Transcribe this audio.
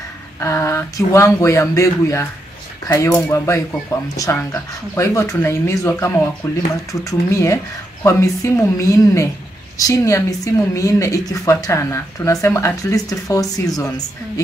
Kiwango ya mbegu ya kayongo ambayo iko kwa mchanga. Kwa hivyo tunahimizwa kama wakulima tutumie kwa misimu 4, chini ya misimu 4 ikifuatana, tunasema at least 4 seasons.